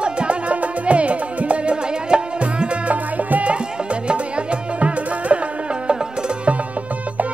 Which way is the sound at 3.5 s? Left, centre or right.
Right.